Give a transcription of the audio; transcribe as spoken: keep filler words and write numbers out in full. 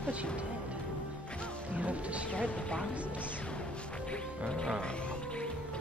What you did. You have destroyed the boxes. Ah.